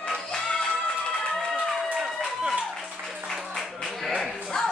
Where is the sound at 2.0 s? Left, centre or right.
Centre.